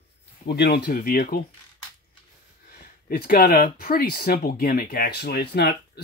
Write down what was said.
We'll get onto the vehicle. It's got a pretty simple gimmick, actually. It's not